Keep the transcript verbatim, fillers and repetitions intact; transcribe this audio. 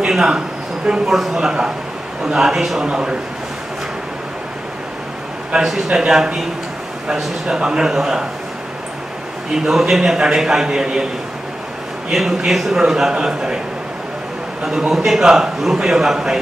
Supreme court ಮೂಲಕ ಒಂದು ಆದೇಶವನ್ನು ಹೊರಡಿಸಿದೆ. ಪರಿಶಿಷ್ಟ ಜಾತಿ, ಪರಿಶಿಷ್ಟ ಪಂಗಡದವರ ಈ ದೌರ್ಜನ್ಯ ತಡೆ ಕಾಯ್ದೆ ಅಡಿಯಲ್ಲಿ ಏನು ಕೇಸುಗಳು ದಾಖಲಾಗ್ತವೆ, ಅದು ಬಹುತೇಕ ದುರುಪಯೋಗ ಆಗ್ತಾ ಇದೆ.